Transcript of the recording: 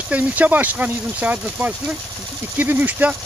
İlçe başkanıydım Saadet Partisi'nin 2003'te.